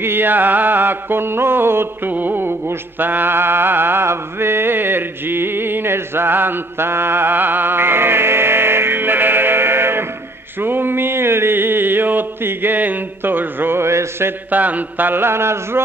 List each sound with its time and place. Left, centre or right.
0.0 s music: right
2.1 s a sound: right
14.5 s music: right